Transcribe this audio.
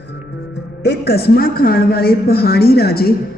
ایہہ قسماں کھان والے پہاڑی راجے۔